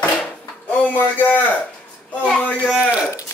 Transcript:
Oh my God. Oh my God.